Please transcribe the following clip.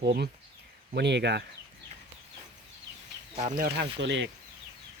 ผม มื้อนี้ก็ตามแนวทางตัวเลข